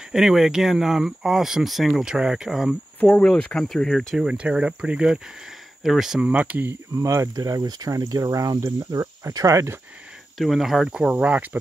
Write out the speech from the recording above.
Anyway, again, awesome single track. Four-wheelers come through here too and tear it up pretty good. There was some mucky mud that I was trying to get around, and I tried doing the hardcore rocks, but